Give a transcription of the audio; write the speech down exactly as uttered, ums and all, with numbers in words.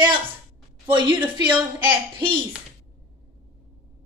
Steps for you to feel at peace.